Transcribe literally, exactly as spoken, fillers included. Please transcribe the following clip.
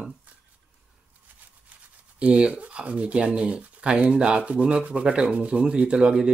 ඒ මේ කියන්නේ කයෙන් ධාතු ගුණ ප්‍රකට උණුසුම් සීතල වගේ.